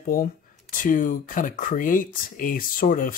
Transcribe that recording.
To kind of create a sort of